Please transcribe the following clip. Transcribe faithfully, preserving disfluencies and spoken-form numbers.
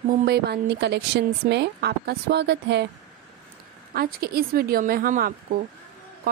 मुंबई बांधनी collections में आपका स्वागत है। आज के इस वीडियो में हम आपको।